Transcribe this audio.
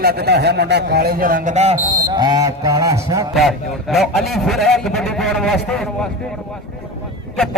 لگدا ہے منڈا کالے جیہے رنگ دا، کالا شاہ۔ لو علی فیر آیا کبڈی پاؤن واسطے۔